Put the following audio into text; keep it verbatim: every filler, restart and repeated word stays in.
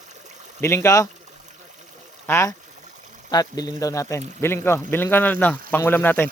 Biling ko? Ha? At bilhin daw natin. Bilhin ko. Bilhin ko na, no, pangulam natin.